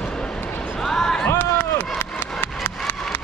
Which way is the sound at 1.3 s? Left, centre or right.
Left.